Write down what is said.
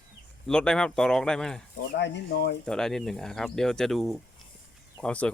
ลดได้ไหมครับต่อรองได้ไหม ต่อได้นิดหน่อย ต่อได้นิดหนึ่งอ่ะครับ เดี๋ยวจะดูความสวย